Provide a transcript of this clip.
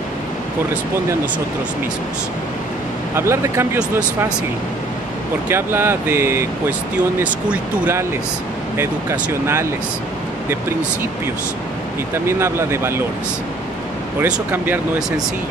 Corresponde a nosotros mismos. Hablar de cambios no es fácil, porque habla de cuestiones culturales, educacionales, de principios y también habla de valores. Por eso cambiar no es sencillo.